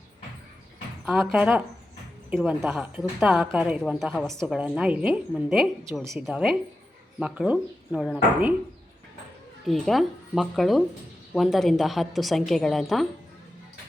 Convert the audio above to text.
ಆಕಾರ ಇರುವಂತಹ, ವೃತ್ತ ಆಕಾರ ಇರುವಂತಹ ವಸ್ತುಗಳನ್ನು ಇಲ್ಲಿ ಮುಂದೆ ಜೋಡಿಸಿದ್ದಾವೆ ಮಕ್ಕಳು. ನೋಡೋಣ ಬನ್ನಿ. ಈಗ ಮಕ್ಕಳು 1ರಿಂದ 10 ಸಂಖ್ಯೆಗಳನ್ನು.